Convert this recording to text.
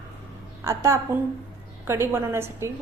आता आपण कढी बनवण्यासाठी.